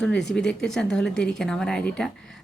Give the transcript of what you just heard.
Recipe দেখতে চান তাহলে দেরি কেন, আমার আইডিটা।